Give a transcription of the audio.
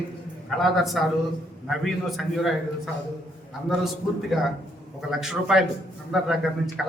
Kaladhar sir, Naveen, Sanjeevarayudu sir అందరూ స్ఫూర్తిగా 1 లక్ష రూపాయలు అందరి దగ్గర నుంచి.